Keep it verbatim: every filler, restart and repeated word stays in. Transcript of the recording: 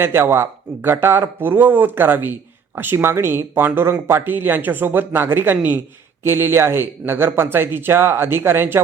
यावा, गटार पूर्ववत करावी अशी मागणी पांडुरंग पाटील यांच्यासोबत नागरिकांनी केलेली आहे. नगरपंचायतीच्या अधिकाऱ्यांच्या.